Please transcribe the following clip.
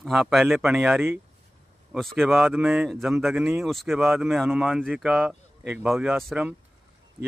हाँ, पहले पनियारी, उसके बाद में जमदग्नि, उसके बाद में हनुमान जी का एक भव्य आश्रम।